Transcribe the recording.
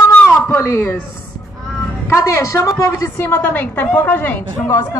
Florianópolis? Cadê? Chama o povo de cima também, que tem pouca gente. Não gosta.